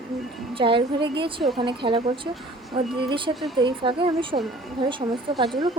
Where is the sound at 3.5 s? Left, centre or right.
Centre.